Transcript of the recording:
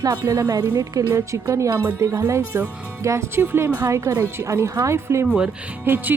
आपल्याला मॅरिनेट केलेलं चिकन यामध्ये घालायचं. गॅसची फ्लेम हाय करायची आणि हाय फ्लेमवर हे.